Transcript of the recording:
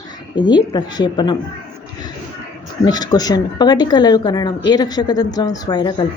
ఇది ప్రక్షేపణం. Next question, పగటి కలలు కనడం ఏ రక్షక తంత్రం? స్వైరకల్పన.